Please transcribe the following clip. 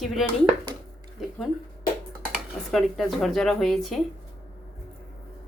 বিরিয়ানি দেখুন আজকে অনেকটা ঝরঝরা হয়েছে।